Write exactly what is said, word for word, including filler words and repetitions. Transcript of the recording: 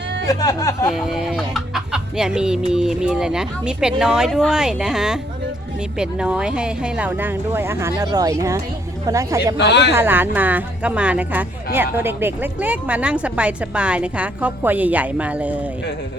โอเค เนี่ยมีมีมีอะไรนะ มีเป็ดน้อยด้วยนะคะ มีเป็ดน้อยให้ให้เรานั่งด้วยอาหารอร่อยนะคะเพราะฉะนั้นใครจะพาลูกพาหลานมาก็มานะคะ เนี่ยตัวเด็กๆ เล็ก ๆ มานั่งสบายๆนะคะ ครอบครัวใหญ่ ๆ มาเลย